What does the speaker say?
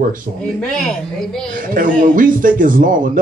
Works on me. Amen. Amen. And when we think it's long enough,